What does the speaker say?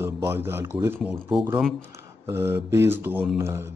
by the algorithm or program based on